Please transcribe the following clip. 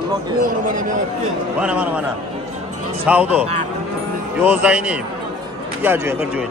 Mana. Savdo. 11.5. Ya joy bir joy.